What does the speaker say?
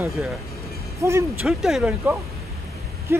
후진 절대 아니라니까?